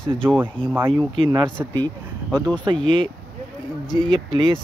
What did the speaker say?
जो हुमायूं की नर्स थी। और दोस्तों ये प्लेस।